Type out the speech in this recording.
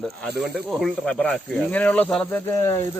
അതുകൊണ്ട് ഫുൾ റബ്ബറാക്കുക. ഇങ്ങനെയുള്ള സ്ഥലത്തൊക്കെ ഇത്.